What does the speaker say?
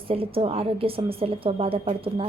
ఆరోగ్య సమస్యలతో బాధపడుతున్నారు.